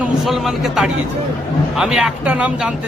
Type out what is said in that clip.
মুসলমানকে তাড়িয়েছে। আমি একটা নাম জানতে।